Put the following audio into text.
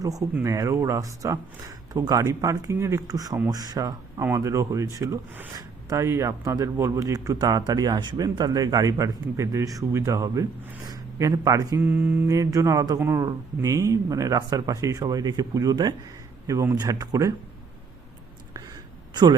খুব ন্যারো রাস্তা, তো গাড়ি পার্কিংয়ের একটু সমস্যা আমাদেরও হয়েছিল। তাই আপনাদের বলবো যে একটু তাড়াতাড়ি আসবেন, তাহলে গাড়ি পার্কিং পেতে সুবিধা হবে। এখানে পার্কিংয়ের জন্য আলাদা কোনো নেই, মানে রাস্তার পাশেই সবাই রেখে পুজো দেয় এবং ঝাট করে চলে।